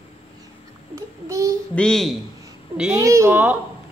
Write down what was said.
D. D. D for?